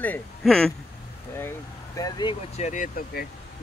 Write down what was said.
Te digo, Cherito, que.